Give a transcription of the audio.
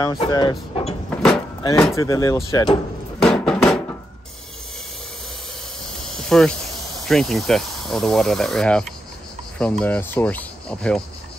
Downstairs and into the little shed. The first drinking test of the water that we have from the source uphill.